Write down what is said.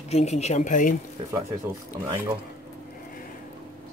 Drinking champagne. A bit flat so it's all on an angle.